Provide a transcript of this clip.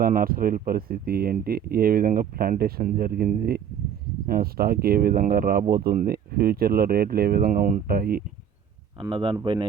నర్సరీల పరిస్థితి ఏంటి, ఏ విధంగా ప్లాంటేషన్ జరిగింది, స్టాక్ ఏ విధంగా రాబోతుంది, ఫ్యూచర్లో రేట్లు ఏ విధంగా ఉంటాయి అన్నదానిపైన.